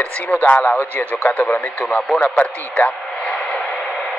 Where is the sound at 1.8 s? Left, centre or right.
Centre.